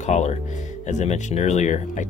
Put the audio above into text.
Collar. As I mentioned earlier, I